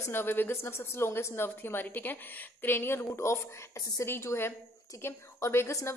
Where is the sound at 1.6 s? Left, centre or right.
Left.